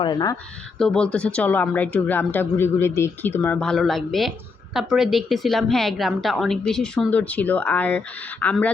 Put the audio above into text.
করে না। তো বলতেছে চলো আমরা একটু গ্রামটা ঘুরে ঘুরে দেখি, তোমার ভালো লাগবে। তারপরে দেখতেছিলাম, হ্যাঁ গ্রামটা অনেক বেশি সুন্দর ছিল। আর আমরা।